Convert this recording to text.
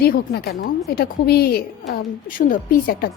হোক না কেন, এটা খুবই সুন্দর পিস একটা।